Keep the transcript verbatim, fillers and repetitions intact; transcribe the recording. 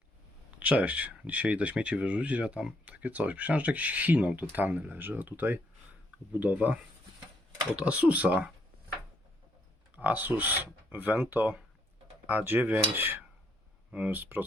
Cześć, dzisiaj idę śmieci wyrzucić, a tam takie coś. Myślałem, że jakiś Chinol totalny leży, a tutaj obudowa od Asusa. Asus Vento A dziewięć z